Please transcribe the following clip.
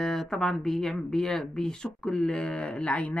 طبعا بيشق العينين.